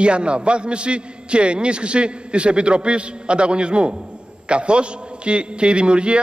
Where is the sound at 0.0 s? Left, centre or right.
Right.